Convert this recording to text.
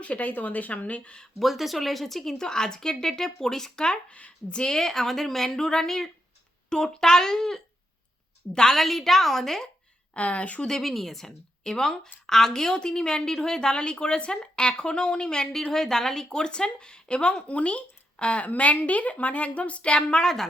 সেটাই তোমাদের সামনে বলতে চলে এসেছি। কিন্তু আজকের ডেটে পরিষ্কার যে আমাদের ম্যান্ডু রানীর টোটাল দালালিটা আমাদের সুদেবী নিয়েছেন, এবং আগেও তিনি ম্যান্ডির হয়ে দালালি করেছেন, এখনও উনি ম্যান্ডির হয়ে দালালি করছেন, এবং উনি ম্যান্ডির মানে একদম স্ট্যাম্প মারা দালাল।